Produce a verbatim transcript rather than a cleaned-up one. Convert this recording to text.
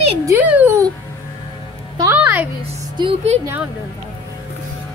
Didn't do five, you stupid. Now I'm doing five.